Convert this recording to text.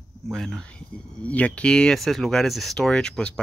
Bueno, y aquí esos lugares de storage, pues.